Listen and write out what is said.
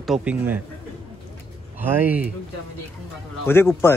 Topping में भाई। रुक जा, मैं देखूंगा थोड़ा। वो देख ऊपर।